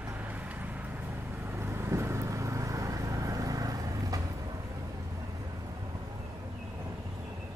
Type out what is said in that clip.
(no speech)